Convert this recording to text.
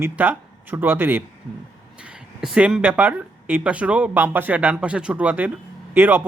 মিথ্যা, ছোটো হাতের এফ। সেম ব্যাপার এই পাশেরও, বাম পাশে আর ডান পাশে ছোটো হাতের এর।